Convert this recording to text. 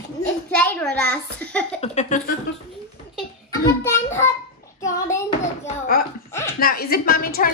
It's played with us. But then got in the go. Oh, now is it mommy turn?